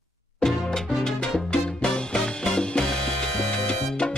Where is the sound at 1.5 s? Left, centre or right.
Left.